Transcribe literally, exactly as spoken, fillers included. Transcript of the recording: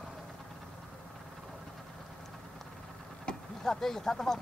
Fíjate, y está todo.